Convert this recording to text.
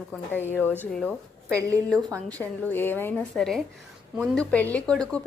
అనుకుంటా ఈ రోజుల్లో పెళ్ళిళ్ళు, ఫంక్షన్లు ఏవైనా సరే ముందు పెళ్ళి కొడుకు.